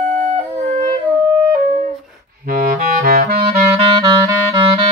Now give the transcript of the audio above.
(no speech)